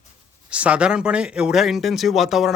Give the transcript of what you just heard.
साधारणपणे एवढ्या इंटेन्सिव्ह वातावरणात.